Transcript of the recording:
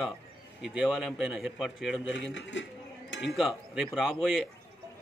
ఈ దేవాలయం పైన ఏర్పాటు చేయడం జరిగింది. ఇంకా రేపు రాబోయే